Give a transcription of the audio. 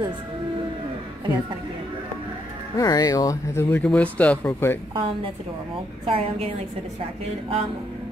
Okay, that's kind of cute. Alright, well, I have to look at my stuff real quick. That's adorable. Sorry, I'm getting like so distracted.